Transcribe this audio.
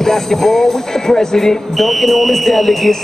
Basketball with the president, dunking on his delegates.